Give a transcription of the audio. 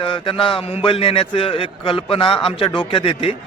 त्यांना मुंबईला नेण्याचं एक कल्पना आमच्या डोक्यात येते.